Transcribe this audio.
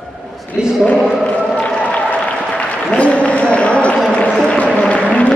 Listo.